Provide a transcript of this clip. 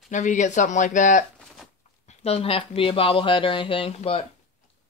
Whenever you get something like that, doesn't have to be a bobblehead or anything, but.